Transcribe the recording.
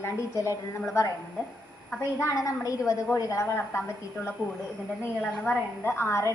എല്ലാം ഡീറ്റെയിൽ ആയിട്ട് നമ്മൾ പറയുന്നുണ്ട്. അപ്പോൾ ഇതാണ് നമ്മുടെ 20 കോഴികളെ വളർത്താൻ പറ്റിയിട്ടുള്ള കൂട്. ഇതിന്റെ നീളം എന്ന് പറയുന്നത് 6.